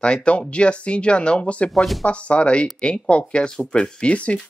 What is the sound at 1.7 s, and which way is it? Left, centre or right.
Speech, centre.